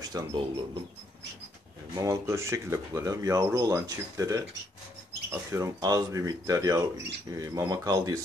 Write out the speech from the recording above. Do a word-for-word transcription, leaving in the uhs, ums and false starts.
Baştan doldurdum. Mamalıkları şu şekilde kullanıyorum. Yavru olan çiftlere atıyorum az bir miktar yavru, mama kaldıysa.